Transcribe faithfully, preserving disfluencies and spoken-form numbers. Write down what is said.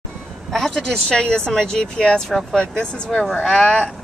I have to just show you this on my G P S real quick. This is where we're at.